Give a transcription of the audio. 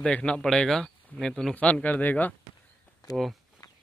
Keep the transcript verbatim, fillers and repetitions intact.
देखना पड़ेगा, नहीं तो नुकसान कर देगा। तो।